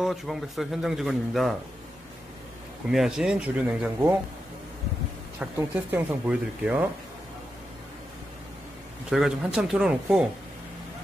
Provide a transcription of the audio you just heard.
주방백서 현장 직원입니다. 구매하신 주류 냉장고 작동 테스트 영상 보여드릴게요. 저희가 좀 한참 틀어놓고.